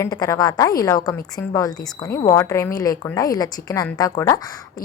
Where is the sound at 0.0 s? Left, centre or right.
Centre.